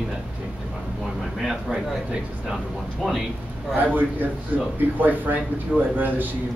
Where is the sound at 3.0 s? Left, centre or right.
Centre.